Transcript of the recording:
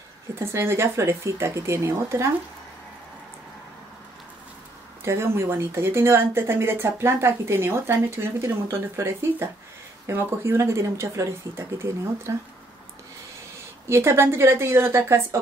Le están saliendo ya florecitas. Aquí tiene otra. Ya veo muy bonita. Yo he tenido antes también de estas plantas. Aquí tiene otra. Me estoy viendo que tiene un montón de florecitas. Hemos cogido una que tiene muchas florecitas. Aquí tiene otra. Y esta planta yo la he tenido en otras